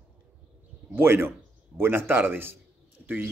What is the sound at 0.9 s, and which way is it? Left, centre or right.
Speech, right.